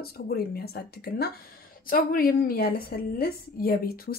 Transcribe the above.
ፀጉር የሚያሳድግና ፀጉር የሚያለሰልስ የቤት ውስጥ።